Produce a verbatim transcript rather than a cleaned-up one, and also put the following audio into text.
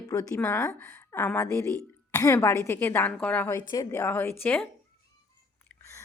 প্রতিমা আমাদের বাড়ি থেকে দান করা হয়েছে, দেওয়া হয়েছে।